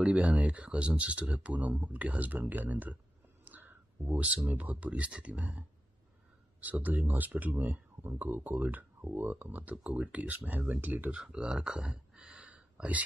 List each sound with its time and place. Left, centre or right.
0.0 s speech: centre
3.4 s a sound: right
4.5 s speech: centre